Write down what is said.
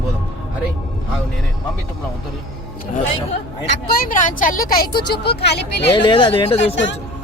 పోదాం. అరే ఆగు, నేనే మమ్మీ తుమ్లా అవుతుంది. తక్కువ ఇమ్రాన్, చల్లు కైకు చూపు ఖాళీ. ఏ లేదు, అదేంటో చూసుకోవచ్చు.